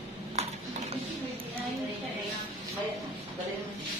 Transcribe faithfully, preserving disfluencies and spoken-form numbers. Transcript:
Hindi kasi may biyahe siya eh. Baya na. Dali naman.